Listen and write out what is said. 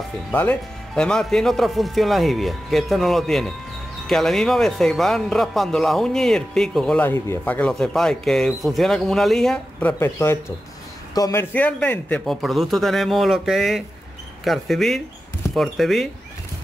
Fácil, ¿vale? Además tiene otra función la jibia, que esto no lo tiene, que a la misma vez se van raspando las uñas y el pico con la jibia, para que lo sepáis, que funciona como una lija respecto a esto. Comercialmente, por producto tenemos lo que es Calcivit, Fortevit.